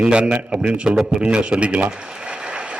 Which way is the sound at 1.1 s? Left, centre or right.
Right.